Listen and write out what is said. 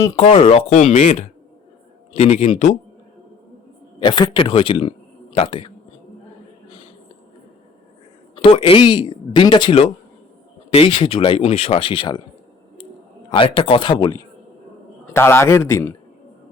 ভয়ঙ্কর রকমের তিনি কিন্তু এফেক্টেড হয়েছিলেন তাতে। তো এই দিনটা ছিল 23শে জুলাই 1980 সাল। আরেকটা কথা বলি, তার আগের দিন।